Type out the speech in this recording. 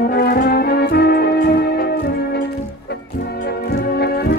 (no speech)